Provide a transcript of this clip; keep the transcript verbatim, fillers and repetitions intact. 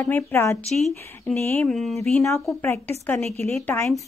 में प्राची ने वीना को प्रैक्टिस करने के लिए टाइम।